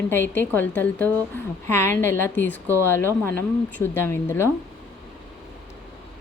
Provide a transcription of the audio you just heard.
అయితే కొలతలతో హ్యాండ్ ఎలా తీసుకోవాలో మనం చూద్దాం ఇందులో.